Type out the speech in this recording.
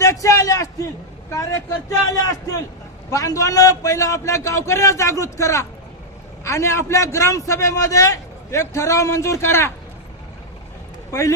अध्यक्ष आले असतील, कार्यकर्ते आले असतील, बांधवांना पहिलं आपल्या गावकऱ्यांना जागृत करा आणि आपल्या ग्रामसभेमध्ये एक ठराव मंजूर करा. पहिली.